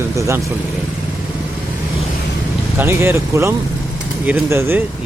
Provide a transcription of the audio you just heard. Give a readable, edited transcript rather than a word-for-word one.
தான் சொல்கிறேன். கணிகேறு குளம் இருந்தது.